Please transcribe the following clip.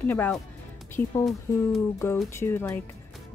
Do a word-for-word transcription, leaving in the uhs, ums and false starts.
About people who go to like